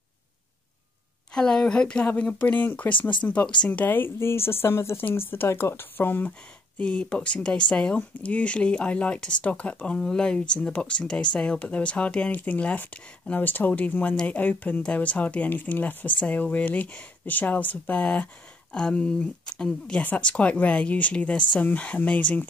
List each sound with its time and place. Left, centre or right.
1.3 s a woman's voice: centre
3.8 s speech: left
6.8 s a woman's voice: centre